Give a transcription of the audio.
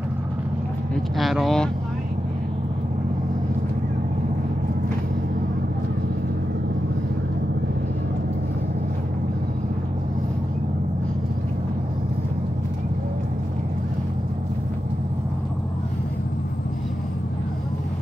Like at all.